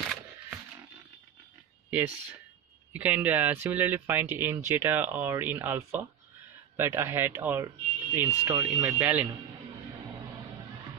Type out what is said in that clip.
Yes, you can similarly find it in Jetta or in Alpha, but I had already installed in my Baleno.